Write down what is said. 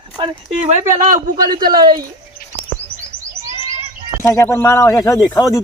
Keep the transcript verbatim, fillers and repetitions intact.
અને એ ભાઈ પેલા ઊભું કર્યું કે લડાઈ. થાય છે પણ મારા છે દેખાવ.